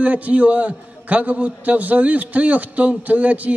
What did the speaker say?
Превратила, как будто взрыв 3 тонн тротила.